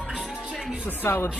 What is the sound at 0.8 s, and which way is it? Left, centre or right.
Speech, left.